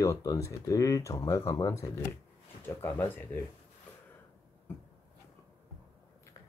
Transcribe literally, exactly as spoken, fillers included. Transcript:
어떤 새들, 정말 까만 새들, 진짜 까만 새들.